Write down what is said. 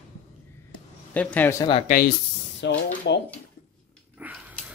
Tiếp theo sẽ là cây số 4.